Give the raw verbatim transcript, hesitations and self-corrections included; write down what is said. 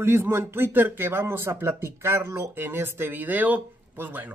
En Twitter que vamos a platicarlo en este video. Pues bueno.